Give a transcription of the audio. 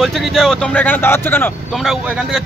বলছে কি যে তোমরা এখানে দাঁড়াচ্ছ কেন, তোমরা এখান থেকে।